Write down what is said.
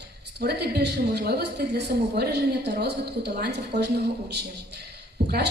Створити більше можливостей для самовираження та розвитку талантів кожного учня.